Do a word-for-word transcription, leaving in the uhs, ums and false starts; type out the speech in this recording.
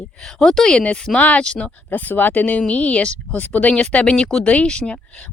Готує несмачно, прасувати не вмієш, господиня з тебе нікудишня.